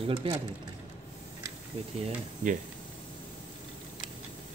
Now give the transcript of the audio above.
이걸 빼야 되겠다. 그 뒤에. 예.